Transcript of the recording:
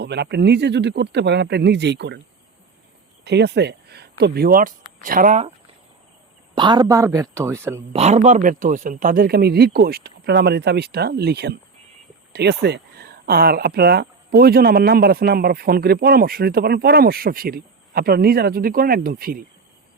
হবেন। আপনি নিজে যদি করতে পারেন, আপনি নিজেই করেন, ঠিক আছে? তো ভিউয়ার্স, যারা বারবার ব্যর্থ হয়েছেন, বারবার ব্যর্থ হয়েছেন, তাদেরকে আমি রিকোয়েস্ট, আপনারা আমার এই তাবিজটা লিখেন, ঠিক আছে? আর আপনারা প্রয়োজন আমার নাম্বার আছে, নাম্বার ফোন করে পরামর্শ নিতে পারেন, পরামর্শ ফ্রি। আপনারা নিজেরা যদি করেন একদম ফ্রি।